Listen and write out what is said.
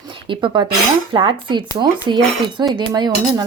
இப்போ பார்த்தீங்கன்னா ஃப்ளாக்ஸ் சீட்ஸும் சியா சீட்ஸும் இதே மாதிரி ஒன்று.